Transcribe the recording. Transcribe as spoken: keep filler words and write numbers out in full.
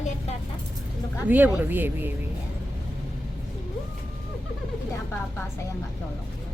Lihat ke atas. Look up. 위에 보래, 위에, 위에, 위에. Tidak apa-apa, saya nggak colok.